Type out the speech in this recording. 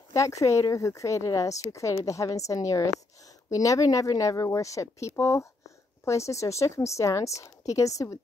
That creator who created us, who created the heavens and the earth. We never, never, never worship people, places, or circumstance, because